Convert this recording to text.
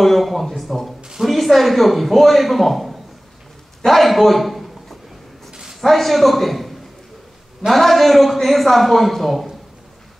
用コンテストフリースタイル競技 4A 部門第5位、最終得点76.3ポイント。